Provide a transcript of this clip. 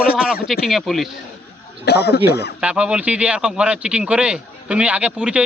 বলে আমরা চেকিংয়ে পুলিশ। তারপর কি হলো? তারপর বলছি যে এরকম করে চেকিং করে তুমি আগে পরিচয়।